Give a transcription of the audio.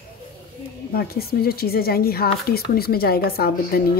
बाकी इसमें जो चीज़ें जाएंगी, हाफ टी स्पून इसमें जाएगा साबुत धनिया।